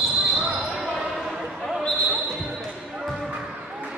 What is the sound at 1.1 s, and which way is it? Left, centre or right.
Basketball bounce, centre.